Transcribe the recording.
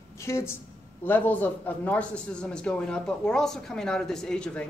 Kids' levels of narcissism is going up, but we're also coming out of this age of